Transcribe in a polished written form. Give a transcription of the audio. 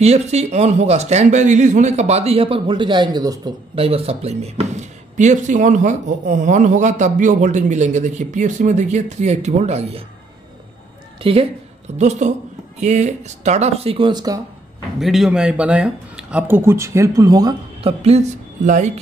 PFC on होगा, stand by release होने के बाद ही यहाँ पर वोल्टेज आएंगे दोस्तों। ड्राइवर सप्लाई में PFC on होगा तब भी वो वोल्टेज मिलेंगे। देखिए PFC में देखिए 380 वोल्ट आ गया, ठीक है। तो दोस्तों ये स्टार्टअप सीक्वेंस का वीडियो मैं बनाया, आपको कुछ हेल्पफुल होगा तो प्लीज़ लाइक।